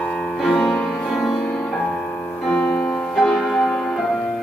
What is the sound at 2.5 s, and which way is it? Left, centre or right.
Music, centre.